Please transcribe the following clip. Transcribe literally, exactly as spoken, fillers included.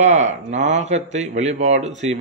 நாகத்தை வழிபாடு செய்வது.